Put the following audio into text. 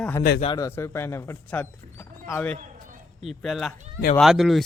હાંધે ઝાડવા સોંપાય ને વરસાદ આવે એ પહેલાં ને વાદળું.